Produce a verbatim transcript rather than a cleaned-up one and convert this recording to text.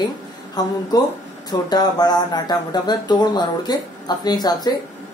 हम उनको छोटा बड़ा नाटा मोटा मतलब तोड़ मरोड़ के अपने हिसाब से।